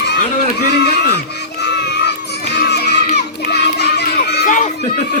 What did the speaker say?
Analar ko'ringlarmi?